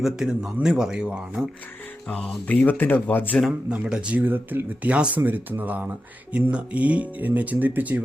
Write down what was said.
ദൈവത്തിന് നന്ദി പറയുവാണ്. ദൈവത്തിന്റെ വചനം നമ്മുടെ ജീവിതത്തിൽ വ്യത്യാസം വരുത്തുന്നതാണ്. ഇന്ന് ഈ എന്നെ ചിന്തിപ്പിച്ച ഈ